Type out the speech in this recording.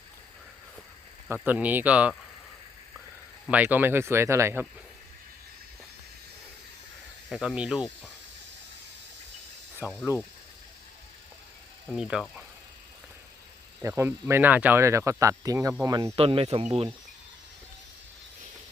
ก็ต้นนี้ก็ ใบก็ไม่ค่อยสวยเท่าไหร่ครับ แล้วก็มีลูก สองลูก มีดอก แต่ก็ไม่น่าจะเอาเลยเดี๋ยวก็ตัดทิ้งครับเพราะมันต้นไม่สมบูรณ์